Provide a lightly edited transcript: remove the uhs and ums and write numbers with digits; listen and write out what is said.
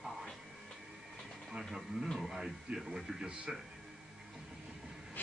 I have no idea what you just said.